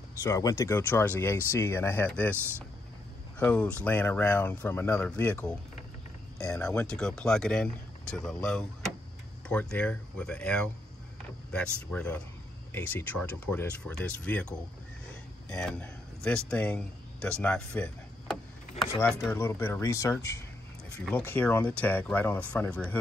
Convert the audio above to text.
So I went to go charge the AC, and I had this hose laying around from another vehicle, and I went to go plug it in to the low port there with an L. That's where the AC charging port is for this vehicle, and this thing does not fit. So after a little bit of research, if you look here on the tag right on the front of your hood,